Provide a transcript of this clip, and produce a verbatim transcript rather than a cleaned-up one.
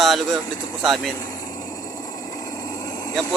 Lugar dito po sa amin. Yan po.